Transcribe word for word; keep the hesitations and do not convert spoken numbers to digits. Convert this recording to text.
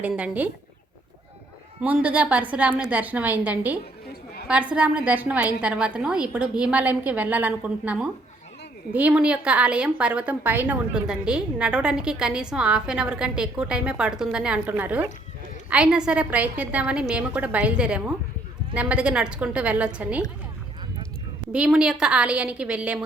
పడిందండి. ముందుగా పరశురాముని దర్శనం అయిందండి. పరశురాముని దర్శనం అయిన తర్వాతను ఇప్పుడు భీమాలయంకి వెళ్ళాలనుకుంటున్నాము. భీముని యొక్క ఆలయం పర్వతం పైన ఉంటుందండి. నడవడానికి కనీసం half an hour కంటే ఎక్కువ టైమే పడుతుందని అంటున్నారు. అయినా సరే ప్రయత్నిద్దామని మేము కూడా బయలుదేరాము, నెమ్మదిగా నడుచుకుంటూ వెళ్ళొచ్చని. భీముని యొక్క ఆలయానికి వెళ్ళే.